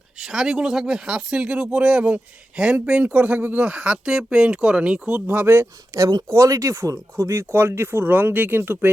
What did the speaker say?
শাড়িগুলো থাকবে হাফ সিল্কের উপরে এবং হ্যান্ড পেইন্ট করা থাকবে, একদম হাতে পেইন্ট করা নিখুঁতভাবে এবং কোয়ালিটিফুল, খুবই কোয়ালিটিফুল রং দিয়ে কিন্তু।